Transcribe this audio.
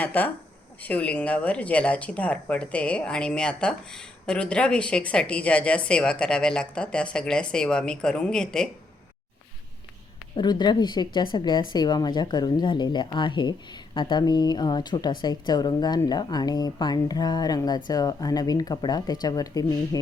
आता शिवलिंगावर जलाची धार पडते आणि मी आता रुद्राभिषेकसाठी ज्या ज्या सेवा कराव्या लागतात त्या सगळ्या सेवा मी करून घेते. रुद्राभिषेकच्या सगळ्या सेवा माझ्या करून झालेल्या आहे. आता मी छोटासा एक चौरंग आणला आणि पांढरा रंगाचं नवीन कपडा, त्याच्यावरती मी हे.